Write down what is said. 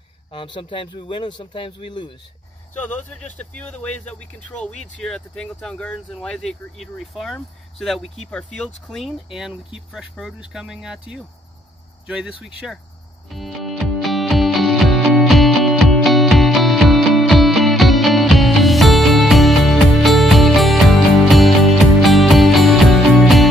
Sometimes we win and sometimes we lose. So those are just a few of the ways that we control weeds here at the Tangletown Gardens and Wiseacre Eatery Farm so that we keep our fields clean and we keep fresh produce coming to you. Enjoy this week's share.